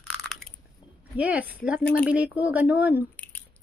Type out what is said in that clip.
Yes, lahat ng nabili ko, ganun.